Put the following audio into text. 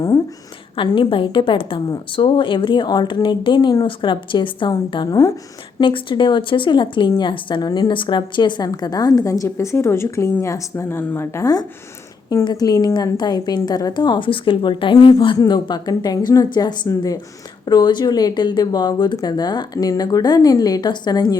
అన్నీ బయటే పెడతాము. So every alternate day నేను స్క్రబ్ చేస్తూ ఉంటాను. నెక్స్ట్ డే వచ్చేసి ఇలా క్లీన్ చేస్తాను. నిన్న స్క్రబ్ చేశాను కదా, అందుకని చెప్పేసి ఈరోజు క్లీన్ చేస్తున్నాను అనమాట. ఇంకా క్లీనింగ్ అంతా అయిపోయిన తర్వాత ఆఫీస్కి వెళ్ళిపోవాలి, టైం అయిపోతుంది. ఒక పక్కన టెన్షన్ వచ్చేస్తుంది, రోజు లేట్ వెళ్తే బాగోదు కదా. నిన్న కూడా నేను లేట్ వస్తానని.